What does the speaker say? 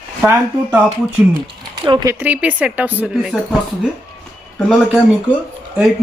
Pant, top, చున్నీ. Okay, three piece set వస్తుంది. Piece set వస్తుంది. పిల్లలకే మీకు 8.